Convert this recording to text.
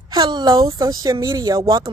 Hello, social media. Welcome.